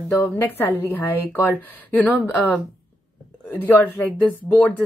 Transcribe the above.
The next salary hike, or, you know, your like this board.